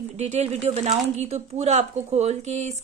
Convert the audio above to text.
Detail video बनाऊंगी तो पूरा आपको खोल के इस।